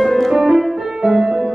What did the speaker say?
(no speech)